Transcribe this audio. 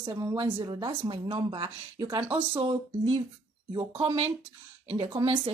710. That's my number. You can also leave your comment in the comment section.